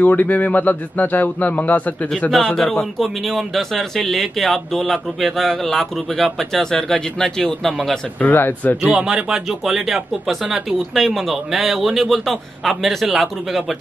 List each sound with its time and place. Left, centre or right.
0.0 s a man's voice: left
2.3 s a man's voice: centre
8.2 s speech: left
8.9 s speech: centre